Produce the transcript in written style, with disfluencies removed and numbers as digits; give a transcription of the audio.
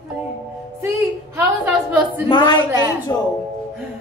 See, how was I supposed to know that? My angel.